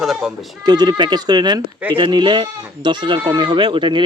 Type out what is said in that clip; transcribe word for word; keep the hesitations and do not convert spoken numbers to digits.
হাজার কম বেশি। কেউ যদি প্যাকেজ করে নেন, এটা নিলে দশ হাজার কমে হবে, ওটা নিলে।